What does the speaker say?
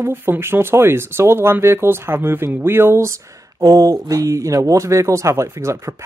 Functional toys. So all the land vehicles have moving wheels. All the, you know, water vehicles have like things like